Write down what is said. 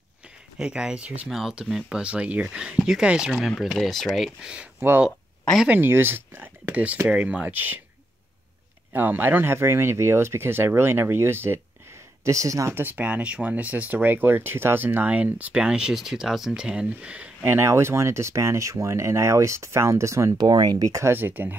Hey guys, here's my ultimate Buzz Lightyear. You guys remember this, right? Well, I haven't used this very much. I don't have very many videos because I really never used it. This is not the Spanish one. This is the regular 2009. Spanish is 2010. And I always wanted the Spanish one, and I always found this one boring because it didn't